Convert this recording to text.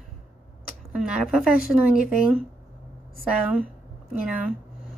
I'm not a professional or anything, so, you know.